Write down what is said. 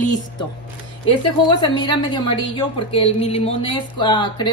Listo. Este jugo se mira medio amarillo porque mi limón es, creo.